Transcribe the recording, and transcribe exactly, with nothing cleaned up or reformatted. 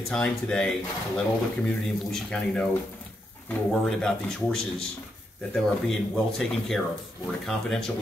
Time today to let all the community in Volusia County know who are worried about these horses that they are being well taken care of. We're in a confidential